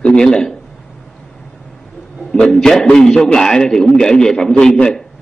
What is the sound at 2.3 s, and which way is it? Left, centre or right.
A man's voice, centre.